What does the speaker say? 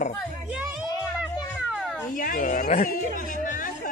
Ya, ini pakai masker. Iya, ini pakai masker.